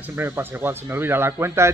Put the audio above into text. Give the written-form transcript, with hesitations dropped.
Siempre me pasa igual, se me olvida la cuenta de